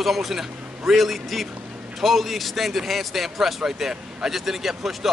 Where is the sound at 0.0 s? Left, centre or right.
Centre.